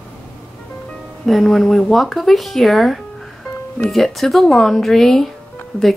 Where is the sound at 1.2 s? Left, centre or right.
Centre.